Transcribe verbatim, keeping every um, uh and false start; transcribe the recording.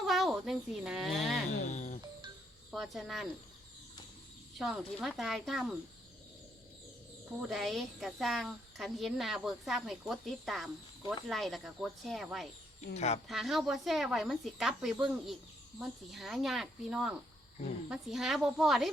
เว้าจังซี่นะ อืม เพราะฉะนั้น ช่องที่มาถ่ายทำผู้ใดกะสร้างคันเห็นหน้าเบิกทราบให้กดติดตาม กดไลค์แล้วก็กดแชร์ไว้ ครับ ถ้าเฮาบ่แชร์ไว้มันสิกลับไปเบิ่งอีก มันสิหายากพี่น้อง อืม มันสิหาบ่พอเด้